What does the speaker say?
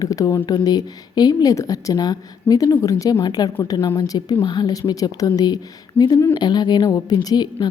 అడుగుతూ ఉంటుంది. ఏం లేదు అర్చన, మిథున గురించే మాట్లాడుకుంటున్నామని చెప్పి మహాలక్ష్మి చెప్తుంది. మిథునను ఎలాగైనా ఒప్పించి నా